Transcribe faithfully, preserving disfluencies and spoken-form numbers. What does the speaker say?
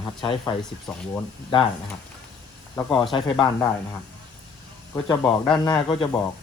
ครับใช้ไฟ สิบสอง โวลต์ได้นะครับ แล้วก็ใช้ไฟบ้านได้นะครับ ก็จะบอกด้านหน้าก็จะบอก